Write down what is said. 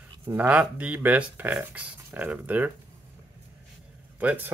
Not the best packs out of there. Let's